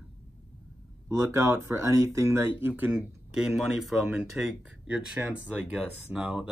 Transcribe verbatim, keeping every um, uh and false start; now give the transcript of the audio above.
Look out for anything that you can gain money from and take your chances, I guess. Now.